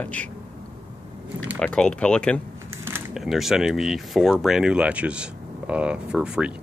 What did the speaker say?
I called Pelican, and they're sending me 4 brand new latches for free.